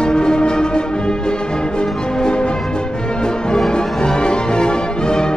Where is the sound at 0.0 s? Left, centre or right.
Left.